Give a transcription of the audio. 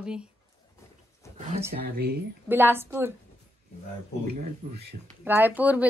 अभी कहाँ से आ रही है? बिलासपुर। रायपुर। बिलासपुर से। रायपुर।